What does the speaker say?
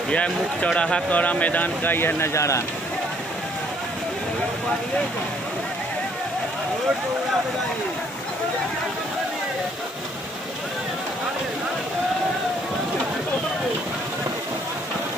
यह मुख्य चौराहा कौरा मैदान का यह नज़ारा।